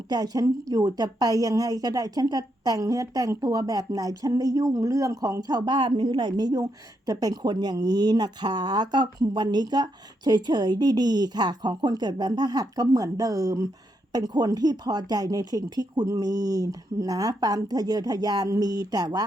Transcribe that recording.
ใจฉันอยู่จะไปยังไงก็ได้ ฉันจะแต่งเนื้อแต่งตัวแบบไหน ฉันไม่ยุ่งเรื่องของชาวบ้านหรืออะไรไม่ยุ่ง จะเป็นคนอย่างนี้นะคะ ก็วันนี้ก็เฉยๆดีๆค่ะ ของคนเกิดวันพฤหัสก็เหมือนเดิม เป็นคนที่พอใจในสิ่งที่คุณมีนะความทะเยอทะยานมีแต่ว่า